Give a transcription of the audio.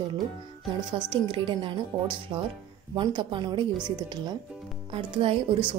ഉള്ളൂ. നമ്മുടെ first ingredient ആണ് ഓട്സ് ഫ്ലോർ. 1 കപ്പാണ് ഇവിടെ യൂസ് ചെയ്തിട്ടുള്ളത്. അടുത്തതായി ഒരു